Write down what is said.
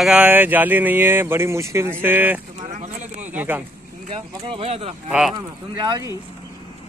लगा है, जाली नहीं है, बड़ी मुश्किल से निकाल। पकड़ो भैया। हाँ। तुम जाओ जी।